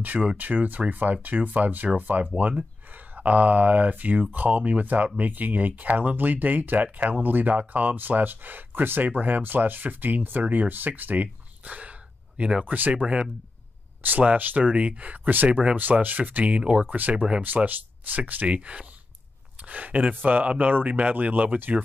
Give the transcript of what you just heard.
202-352-5051. If you call me without making a Calendly date at calendly.com/chrisabraham/1530 or 60, you know, Chris Abraham /30, Chris Abraham /15, or Chris Abraham /60. And if I'm not already madly in love with you,